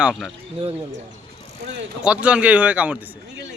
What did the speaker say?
আপনার নিরঞ্জন। কতজনকে এইভাবে কামড় দিছে?